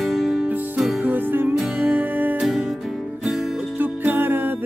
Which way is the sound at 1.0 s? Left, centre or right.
Right.